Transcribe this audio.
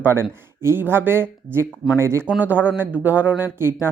পারেন। এইভাবে যে কোনো ধরনের দু ধরনের কীটনাশক।